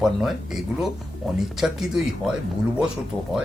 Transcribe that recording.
নয়, এগুলো অনিচ্ছাকৃতই হয়, ভুলবশত হয়।